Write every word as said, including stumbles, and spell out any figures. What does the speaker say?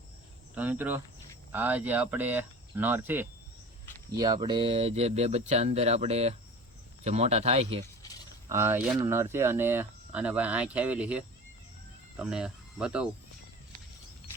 તો મિત્રો, આ જે આપણે નર છે એ આપણે જે બે બચ્ચા અંદર આપણે જે મોટા થાય છે, આ એનું નર છે અને આને ભાઈ આંખ આવેલી છે, તમને બતાવું.